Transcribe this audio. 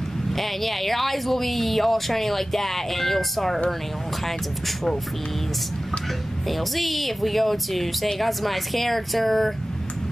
And yeah, your eyes will be all shiny like that, and you'll start earning all kinds of trophies. And you'll see if we go to, say, customize character.